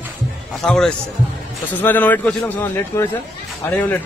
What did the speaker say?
আর সাগর এসছে। তো সুষমার জন্য ওয়েট করছিলাম, সুষমা লেট করেছে, আর এও লেট।